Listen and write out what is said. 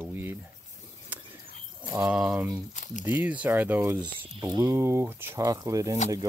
Weed. These are those blue chocolate indigo.